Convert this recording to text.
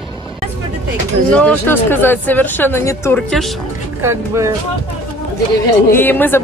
Ну, что сказать, совершенно не Turkish, как бы. Деревянный. И мы